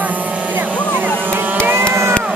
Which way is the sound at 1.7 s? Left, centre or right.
Right.